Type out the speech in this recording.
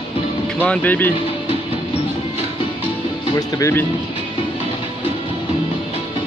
Come on, baby. Where's the baby?